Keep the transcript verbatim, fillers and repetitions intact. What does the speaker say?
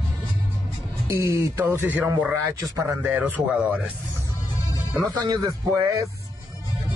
Y todos se hicieron borrachos, parranderos, jugadores. Unos años después,